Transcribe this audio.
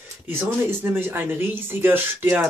Die Sonne ist nämlich ein riesiger Stern.